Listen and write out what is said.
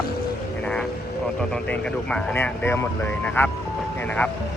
เนี่ยนะฮะตัวตรงเตงกระดูกหมาเนี่ยเดิมหมดเลยนะครับเนี่ยนะครับ